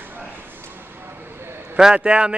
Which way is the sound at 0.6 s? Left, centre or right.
Right.